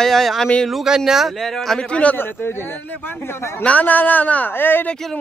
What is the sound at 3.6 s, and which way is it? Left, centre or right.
Speech, left.